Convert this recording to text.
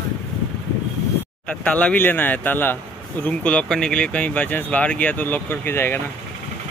ताला भी लेना है, ताला रूम को लॉक करने के लिए, कहीं बाई चांस बाहर गया तो लॉक करके जाएगा ना।